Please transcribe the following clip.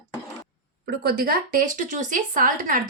ఇప్పుడు కొద్దిగా టేస్ట్ చూసి సాల్ట్ని.